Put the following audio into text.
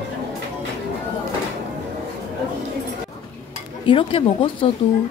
이렇게 먹었어도